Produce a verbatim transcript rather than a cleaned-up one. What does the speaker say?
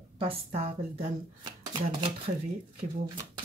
Pas stable dans, dans votre vie, que vous.